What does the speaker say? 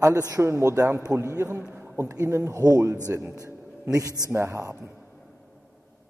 Alles schön modern polieren und innen hohl sind, nichts mehr haben.